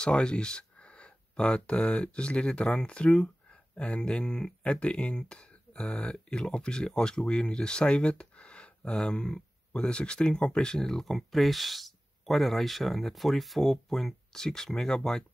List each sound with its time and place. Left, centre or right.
0.0 s speech: centre